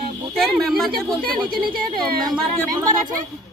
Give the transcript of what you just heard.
বুথের মেম্বারকে বলতে নিজে নিজের মেম্বার আছে।